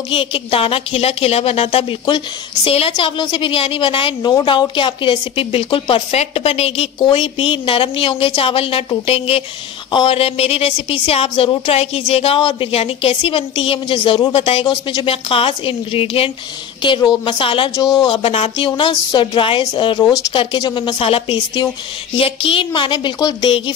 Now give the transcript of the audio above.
एक एक दाना खिला खिला बना था। बिल्कुल सेला चावलों से बिरयानी बनाए, नो डाउट कि आपकी रेसिपी बिल्कुल परफेक्ट बनेगी, कोई भी नरम नहीं होंगे चावल, ना टूटेंगे। और मेरी रेसिपी से आप ज़रूर ट्राई कीजिएगा और बिरयानी कैसी बनती है मुझे ज़रूर बताइएगा। उसमें जो मैं ख़ास इंग्रेडिएंट के मसाला जो बनाती हूँ ना, ड्राई रोस्ट करके जो मैं मसाला पीसती हूँ, यकीन माने बिल्कुल देगी।